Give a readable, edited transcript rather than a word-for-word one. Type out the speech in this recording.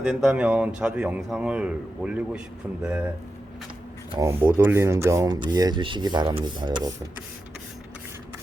된다면 자주 영상을 올리고 싶은데 못 올리는 점 이해해 주시기 바랍니다, 여러분.